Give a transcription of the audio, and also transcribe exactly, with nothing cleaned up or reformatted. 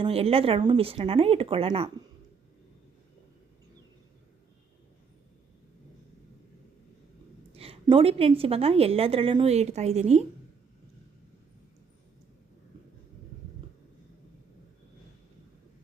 ಎಲ್ಲದರಲ್ಲೂ ಮಿಶ್ರಣನ ಇಟ್ಕೊಳ್ಳೋಣ. ನೋಡಿ ಫ್ರೆಂಡ್ಸ್, ಇವಾಗ ಎಲ್ಲದರಲ್ಲೂ ಇಡ್ತಾ ಇದ್ದೀನಿ.